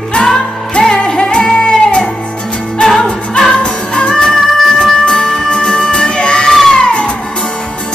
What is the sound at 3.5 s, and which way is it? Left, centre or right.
Music, left.